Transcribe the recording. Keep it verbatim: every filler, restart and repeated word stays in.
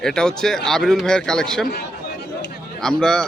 এটা হচ্ছে আবিরুল ভাইয়ের কালেকশন। আমরা।